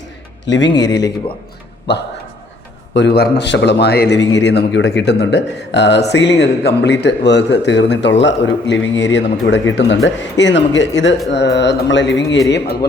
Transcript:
Living ഏരിയയിലേക്ക് പോകാം. വാ, ഒരു വർണ്ണശബളമായ ലിവിങ് ഏരിയ നമുക്കിവിടെ കിട്ടുന്നുണ്ട്. സീലിംഗ് ഒക്കെ കംപ്ലീറ്റ് വർക്ക് തീർന്നിട്ടുള്ള ഒരു ലിവിങ് ഏരിയ നമുക്കിവിടെ കിട്ടുന്നുണ്ട്. ഇനി നമുക്ക് ഇത് നമ്മളെ ലിവിങ് ഏരിയയും അതുപോലെ.